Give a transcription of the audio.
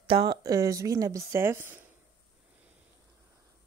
زوينة بزاف.